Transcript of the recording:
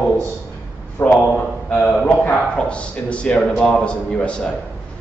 From rock outcrops in the Sierra Nevadas in the USA.